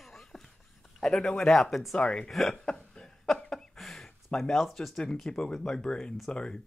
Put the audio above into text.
I don't know what happened, sorry. My mouth just didn't keep up with my brain, sorry.